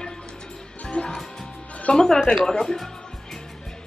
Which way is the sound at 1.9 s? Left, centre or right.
Centre.